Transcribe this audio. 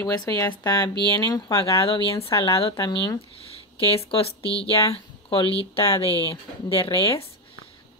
El hueso ya está bien enjuagado, bien salado también, que es costilla, colita de res.